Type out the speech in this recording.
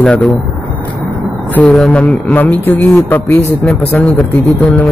खिला दो। फिर मम्मी क्योंकि पपीज़ इतने पसंद नहीं करती थी तो उन्होंने।